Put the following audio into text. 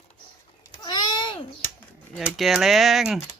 อย่าแกะแรง